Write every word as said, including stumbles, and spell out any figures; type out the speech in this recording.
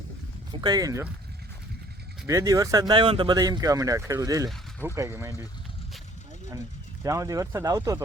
સુકાઈ ગઈ ને જો. બે દી વરસાદ ના આવ્યો ને તો બધા એમ કહેવા માંડ્યા, ખેડૂત જઈ લે, સુકાઈ ગઈ માંડવી. અને જ્યાં સુધી વરસાદ આવતો હતો.